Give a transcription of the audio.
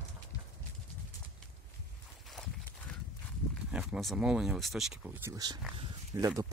Як на замовлення, листочки полетіли ще для доповнення.